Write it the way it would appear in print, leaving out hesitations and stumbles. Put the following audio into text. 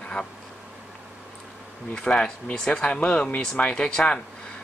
นะครับ มี Flash มี Self Timer มี Smile Detection.